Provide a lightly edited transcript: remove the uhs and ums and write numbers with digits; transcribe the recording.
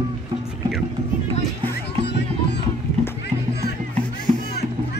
Igen.